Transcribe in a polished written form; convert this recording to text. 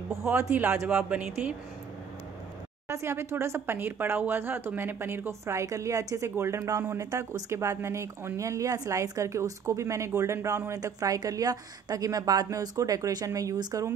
बहुत ही लाजवाब बनी थी। बस यहाँ पे थोड़ा सा पनीर पड़ा हुआ था तो मैंने पनीर को फ्राई कर लिया अच्छे से गोल्डन ब्राउन होने तक। उसके बाद मैंने एक ऑनियन लिया, स्लाइस करके उसको भी मैंने गोल्डन ब्राउन होने तक फ्राई कर लिया ताकि मैं बाद में उसको डेकोरेशन में यूज़ करूँगी।